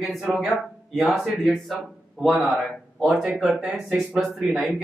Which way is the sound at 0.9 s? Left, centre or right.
Centre.